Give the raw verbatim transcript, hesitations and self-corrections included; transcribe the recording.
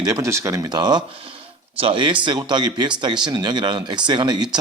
네 번째 시간입니다. 자, 에이엑스 제곱 더하기 비엑스 더하기 씨는 영이라는 x에 관한 이 차.